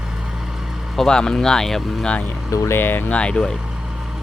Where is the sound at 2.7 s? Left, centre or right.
Left.